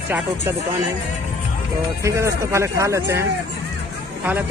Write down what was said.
चाट उट का दुकान है। तो ठीक है दोस्तों, पहले खा लेते हैं।